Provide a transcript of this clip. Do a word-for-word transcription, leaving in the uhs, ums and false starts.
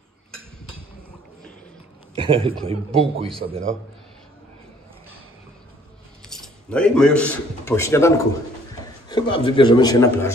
No i bułkuj sobie, no. No i my już po śniadanku. Chyba wybierzemy się na plażę.